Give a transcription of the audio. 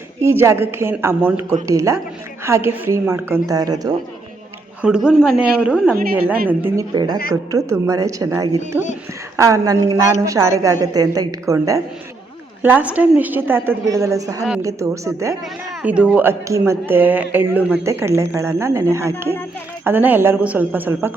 ಈ ಜಾಗಕ್ಕೆ ಏನು ಅಮೌಂಟ್ ಕೊಟ್ಟಿಲ್ಲ, ಹಾಗೆ ಫ್ರೀ ಮಾಡ್ಕೊತಾ ಇರೋದು. ಹುಡುಗನ ಮನೆಯವರು ನಮಗೆಲ್ಲ ನಂದಿನಿ ಪೇಡ ಕೊಟ್ಟರು, ತುಂಬಾ ಚೆನ್ನಾಗಿತ್ತು. ನನಗೆ ನಾನು ಶಾರಿಗಾಗತ್ತೆ ಅಂತ ಇಟ್ಕೊಂಡೆ. ಲಾಸ್ಟ್ ಟೈಮ್ ನಿಶ್ಚಿತಾರ್ಥದ ವಿಡಿಯೋದಲ್ಲೂ ಸಹ ನಿಮಗೆ ತೋರಿಸಿದ್ದೆ. ಇದು ಅಕ್ಕಿ ಮತ್ತು ಎಳ್ಳು ಮತ್ತು ಕಡಲೆಕಾಳನ್ನು ನೆನೆ ಹಾಕಿ ಅದನ್ನು ಎಲ್ಲರಿಗೂ ಸ್ವಲ್ಪ ಸ್ವಲ್ಪ.